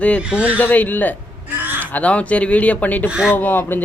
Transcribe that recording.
தூங்கவே இல்லை. அதான் சரி வீடியோ பண்ணிட்டு போவோம் அப்படின்னு.